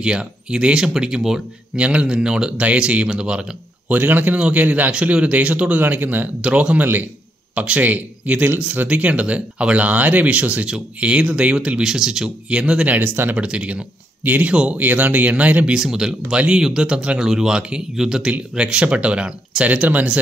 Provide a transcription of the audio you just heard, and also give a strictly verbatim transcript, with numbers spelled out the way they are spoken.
ഈ ദേശം പിടിക്കുമ്പോൾ ഞങ്ങൾ നിന്നോട് ദയ ചെയ്യുമെന്ന് പറഞ്ഞു. ഒരു കണക്കിന് നോക്കിയാൽ ഇത് ആക്ച്വലി ഒരു ദേശത്തോട് കാണിക്കുന്ന ദ്രോഹമല്ലേ? പക്ഷേ ഇതിൽ ശ്രദ്ധിക്കേണ്ടത് അവൾ ആരെ വിശ്വസിച്ചു, ഏത് ദൈവത്തിൽ വിശ്വസിച്ചു എന്നതിനെ അടിസ്ഥാനപ്പെടുത്തിയിരിക്കുന്നു. യെരിഹോ ഏതാണ്ട് എണ്ണായിരം ബി സി മുതൽ വലിയ യുദ്ധതന്ത്രങ്ങൾ ഉരുവാക്കി യുദ്ധത്തിൽ രക്ഷപ്പെട്ടവരാണ്. ചരിത്രമനുസരിച്ച്.